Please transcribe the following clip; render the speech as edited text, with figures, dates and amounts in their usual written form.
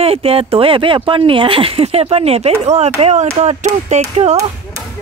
Thì tuổi bây giờ bao nhiêu bây giờ có chút tê cơ.